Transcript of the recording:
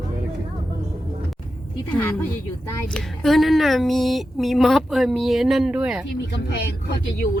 ที่ทหารเขาจะอยู่ใต้ดินอะ เออ นั่นน่ะมีม็อบเออมีไอ้นั่นด้วยอะ ที่มีกำแพงเขาจะอยู่